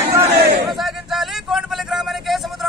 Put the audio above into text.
కొనసాగించాలి. కోండపల్లి గ్రామానికి సముద్రం.